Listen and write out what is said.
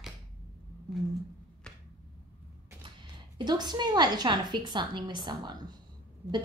It looks to me like they're trying to fix something with someone, but